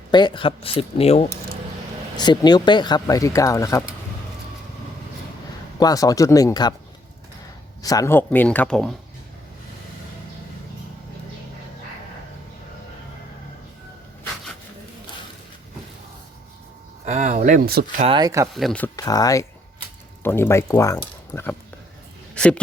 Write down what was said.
เป๊ะครับ 10 นิ้ว 10 นิ้วเป๊ะครับใบที่ 9 นะครับ กว้าง 2.1 ครับ สัน 6 มิลครับผม อ้าวเล่มสุดท้ายครับ เล่มสุดท้าย ตัวนี้ใบกว้างนะครับ